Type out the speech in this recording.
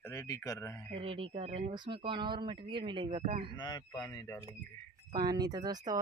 Ready कर रहे हैं। रेडी कर रहे हैं। उसमें कौन और मटेरियल मिलेगा का? नहीं, पानी डालेंगे। पानी। तो दोस्तों।